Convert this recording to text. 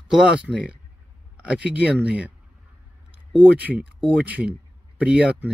Классные, офигенные, очень-очень приятные.